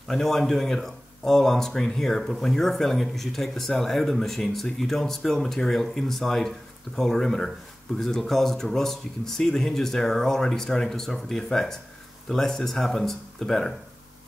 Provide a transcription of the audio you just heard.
I know I'm doing it all on screen here, but when you're filling it, you should take the cell out of the machine so that you don't spill material inside the polarimeter, because it'll cause it to rust. You can see the hinges there are already starting to suffer the effects. The less this happens, the better.